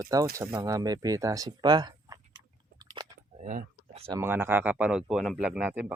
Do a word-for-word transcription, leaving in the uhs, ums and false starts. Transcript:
Out sa mga may pitasik pa. Ayan. Sa mga nakakapanood po ng vlog natin.